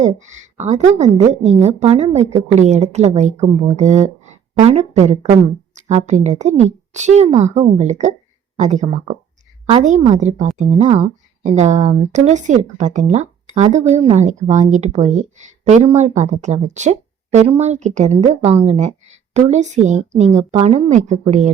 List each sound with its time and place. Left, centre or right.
0.0 s speech: right